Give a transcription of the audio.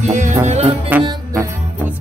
Tiene el ambiente.